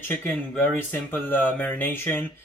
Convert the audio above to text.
Chicken, very simple marination.